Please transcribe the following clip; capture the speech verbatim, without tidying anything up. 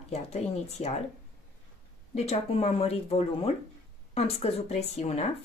Iată, inițial. Deci acum am mărit volumul, am scăzut presiunea.